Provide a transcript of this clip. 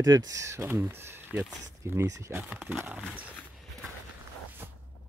Und jetzt genieße ich einfach den Abend.